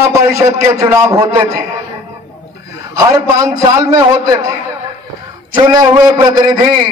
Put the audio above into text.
परिषद के चुनाव होते थे, हर 5 साल में होते थे। चुने हुए प्रतिनिधि।